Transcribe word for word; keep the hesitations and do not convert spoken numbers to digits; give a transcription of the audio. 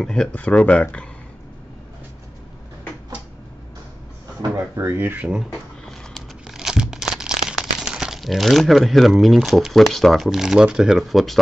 Hit a throwback. Throwback variation. And really haven't hit a meaningful flip stock. Would love to hit a flip stock.